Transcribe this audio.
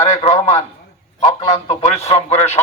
তারেক রহমান অক্লান্ত পরিশ্রম করে।